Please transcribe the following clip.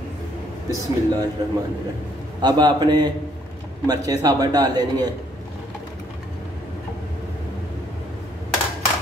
बिस्मिल्लाहिर्रहमानिर्रहीम। अब आपने मिर्चें साबुत डाल लेनी है।